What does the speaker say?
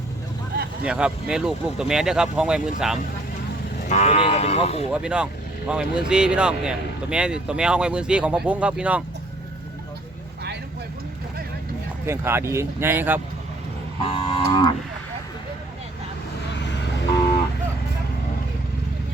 เนี่ยครับแม่ลูกลูกตัวแม่เนี่ยครับห้องไว้13,000ตัวนี้ก็เป็นพ่อปู่ครับพี่น้องห้องไว้14,000พี่น้องเนี่ยตัวแม่ตัวแม่ห้องไว้14,000ของพ่อพุงครับพี่น้อง แข้งขาดีไงครับ